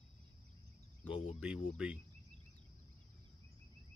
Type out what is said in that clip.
What will be, will be.